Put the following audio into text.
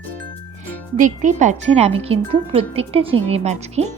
দেখতেই পাচ্ছেন আমি কিন্তু প্রত্যেকটা চিংড়ি মাছকে